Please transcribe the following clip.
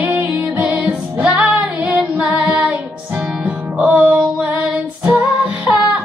This light in my eyes. Oh, when it's time.